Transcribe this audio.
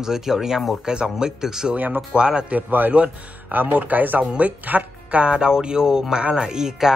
Giới thiệu đến anh em một cái dòng mic thực sự anh em nó quá là tuyệt vời luôn. Một cái dòng mic HK Audio mã là IK.